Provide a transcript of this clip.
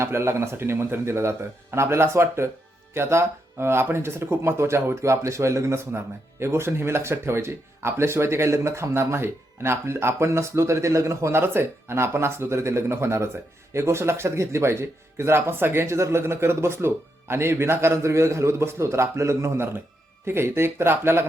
आपल्याला लग्नासाठी निमंत्रण दिलं जातं आणि आपल्याला असं वाटतं की आता आपण ह्यांच्यासाठी खूप महत्त्वाचे आहोत किंवा आपल्याशिवाय लग्नच होणार नाही. एक गोष्ट नेहमी लक्षात ठेवायची, आपल्याशिवाय ते काही लग्न थांबणार नाही आणि आपण नसलो तरी ते लग्न होणारच आहे आणि आपण असलो तरी ते लग्न होणारच आहे. एक गोष्ट लक्षात घेतली पाहिजे की जर आपण सगळ्यांचे जर लग्न करत बसलो आणि विनाकारण जर वेळ घालवत बसलो तर आपलं लग्न होणार नाही. ठीक आहे. इथे एक तर आपल्या लग्न.